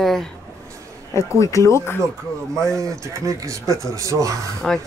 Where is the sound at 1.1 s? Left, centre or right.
Left.